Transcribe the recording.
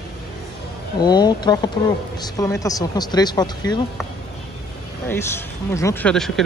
Ou troca por suplementação, que é uns 3, 4 quilos. É isso. Tamo junto, já deixa aquele